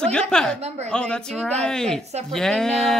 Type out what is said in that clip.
A good pack. Remember, oh, that's right. That separate thing now.